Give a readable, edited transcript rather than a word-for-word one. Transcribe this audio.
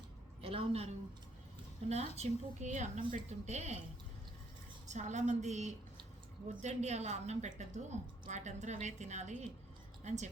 ఎలా ఉన్నారు? మొన్న చింపుకి అన్నం పెడుతుంటే చాలామంది వద్దండి అలా అన్నం పెట్టద్దు, వాటందరూ అవే తినాలి అని చెప్పారు.